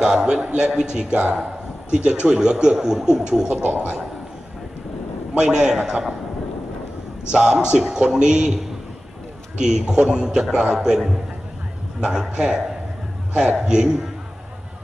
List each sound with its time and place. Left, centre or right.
0.0 s speech: centre
3.6 s a man's voice: right
5.3 s speech: centre
7.2 s speech: centre
9.6 s speech: centre
12.0 s speech: centre
13.6 s speech: centre